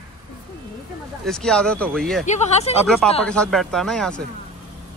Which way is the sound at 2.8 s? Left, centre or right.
Centre.